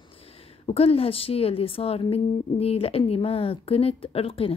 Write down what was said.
وكل هالشي اللي صار مني لأني ما كنت أرقي.